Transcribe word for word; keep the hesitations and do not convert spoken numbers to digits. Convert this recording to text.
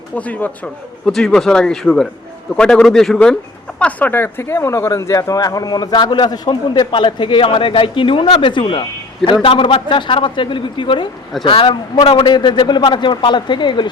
পঁচিশ বছর। পঁচিশ বছর আগে শুরু করেন। তো কয়টা গরু দিয়ে শুরু করেন? পাঁচ ছয় টাকা থেকে মনে করেন যে এত এখন মনে হয় যাগুলো আছে সম্পূর্ণ পালের থেকে আমার গায়ে কিনিও না বেচিও না, খালি দামের বাচ্চা সার বাচ্চা এগুলি বিক্রি করি। আচ্ছা। আর মোটামুটি যেগুলি বানাচ্ছি আমার পালের থেকে এগুলি।